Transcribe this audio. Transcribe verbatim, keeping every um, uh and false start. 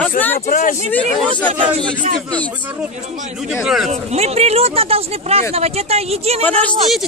Значит, шашлык лучше. Людям нравится. Мы прилюдно должны праздновать. Это единый Подождите.